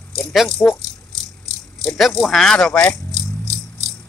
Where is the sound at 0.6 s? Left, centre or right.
Centre.